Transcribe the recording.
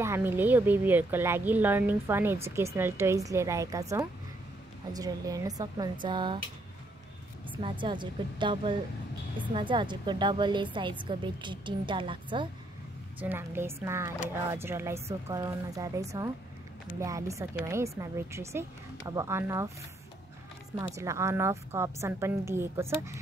हामीले यो बेबीहरूको लागि learning fun educational toys लिएर आएका छौँ। हजुरहरूले हेर्न सक्नुहुन्छ। यसमा चाहिँ हजुरको डबल ए साइजको ब्याट्री तिनवटा लाग्छ, जुन हामीले यसमा हालेर हजुरहरूलाई सो गराउन जाँदैछौँ। हामीले हालिसक्यौँ है यसमा ब्याट्री चाहिँ। अब अन अफ, यसमा हजुरलाई अन अफको अप्सन पनि दिएको छ।